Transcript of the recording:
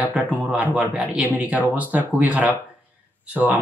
After tomorrow আরও বাড়বে। আর আমেরিকার অবস্থা খুবই খারাপ। সো।